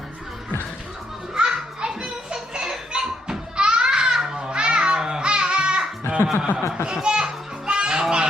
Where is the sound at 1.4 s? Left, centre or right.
Centre.